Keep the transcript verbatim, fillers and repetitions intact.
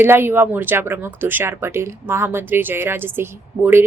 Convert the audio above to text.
જિલ્લા યુવા મોરચા પ્રમુખ તુષાર પટેલ, મહામંત્રી જયરાજસિંહ, બોડેલી.